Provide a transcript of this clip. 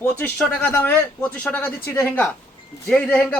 2500 টাকা দামে, 2500 টাকা দিচ্ছি লেহেঙ্গা। যেই লেহেঙ্গা।